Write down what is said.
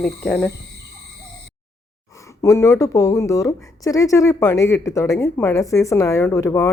നിൽക്കാൻ. മുന്നോട്ട് പോകും തോറും ചെറിയ ചെറിയ പണി കിട്ടി തുടങ്ങി. മഴ സീസൺ ആയതുകൊണ്ട് ഒരുപാട്.